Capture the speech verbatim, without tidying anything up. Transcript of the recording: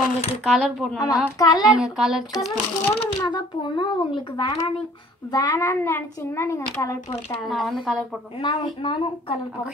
உங்களுக்கு கலர் போடணும்னா colour colour colour போகணும்னா தான் போடணும். உங்களுக்கு வேணான்னு வேணான்னு நினச்சிங்கன்னா நீங்கள் கலர் போட தேவை. நான் வந்து கலர் போடுவேன். நான் நானும் கலர் போடுறேன்.